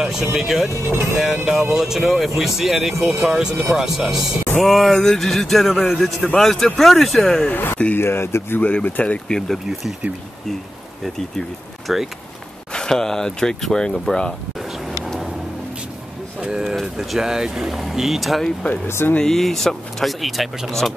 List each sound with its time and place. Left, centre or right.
0.0 s speech: centre
0.7 s speech: right
1.1 s speech: centre
7.5 s speech: left
8.5 s speech: left
11.9 s speech: centre
12.7 s speech: centre
16.3 s a sound: centre
16.7 s speech: centre
18.9 s speech: left
19.1 s speech: centre